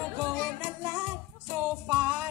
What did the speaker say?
Going a lot so far.